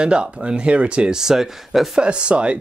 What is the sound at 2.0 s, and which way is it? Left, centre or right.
Speech, right.